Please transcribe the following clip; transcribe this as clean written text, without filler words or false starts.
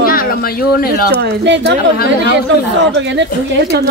Là mà vô này là.